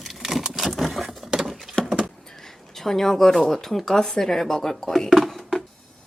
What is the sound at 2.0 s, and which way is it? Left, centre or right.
Speech, centre.